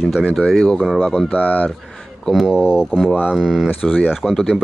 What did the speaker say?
Ayuntamiento de Vigo, que nos va a contar cómo van estos días. ¿Cuánto tiempo?